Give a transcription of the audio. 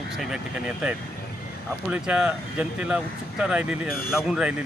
साहेब या ठिकाणी येत आहेत. अकोल्याच्या जनतेला उत्सुकता राहिलेली लागून राहिलेली.